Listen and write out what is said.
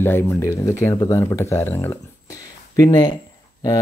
ഇല്ലായ്മ ഉണ്ടായിരുന്നു. ഇതൊക്കെയാണ് പ്രധാനപ്പെട്ട കാരണങ്ങൾ. പിന്നെ.